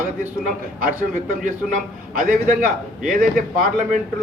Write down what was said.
స్వాగతిస్తున్నాం, హర్షం వ్యక్తం చేస్తున్నాం. అదేవిధంగా ఏదైతే పార్లమెంటులో